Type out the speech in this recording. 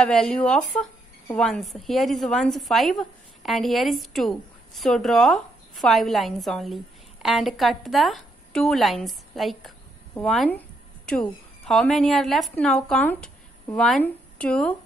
Value of ones. Here is ones 5 and here is 2. So draw 5 lines only and cut the 2 lines like 1, 2. How many are left now? Count 1, 2,